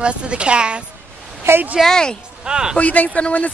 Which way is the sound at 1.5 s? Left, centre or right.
Right.